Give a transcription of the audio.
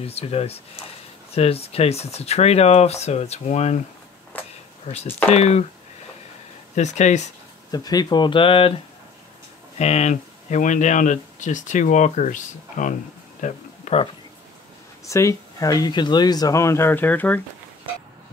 Use 2 dice. In this case, it's a trade-off, so it's 1 versus 2. In this case, the people died, and it went down to just 2 walkers on that property. See how you could lose the whole entire territory?